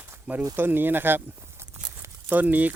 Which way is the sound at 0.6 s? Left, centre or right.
Right.